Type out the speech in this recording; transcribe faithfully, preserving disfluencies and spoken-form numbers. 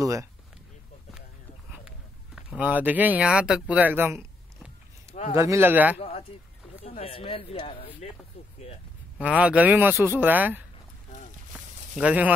है। हाँ देखिए यहाँ तक पूरा एकदम गर्मी लग रहा है। स्मेल भी आ रहा है। हाँ गर्मी महसूस हो रहा है, गर्मी।